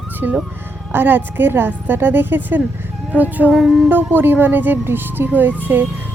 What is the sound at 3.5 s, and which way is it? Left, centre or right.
Music, centre.